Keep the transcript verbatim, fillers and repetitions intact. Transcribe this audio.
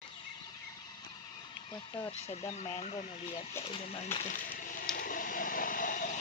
ಹೊಸ ವರ್ಷದ ಮ್ಯಾಂಗೋ ನೋಡಿ ಯಾವ ಥರ ಇದೆ ಮಂಕು.